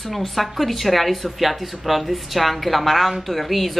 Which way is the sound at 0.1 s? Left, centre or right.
Centre.